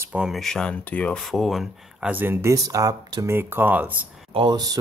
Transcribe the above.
Permission to your phone, as in this app, to make calls. Also,